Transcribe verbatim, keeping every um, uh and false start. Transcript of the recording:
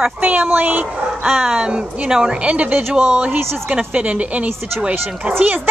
A family, um, you know, an individual, he's just gonna fit into any situation 'cause he is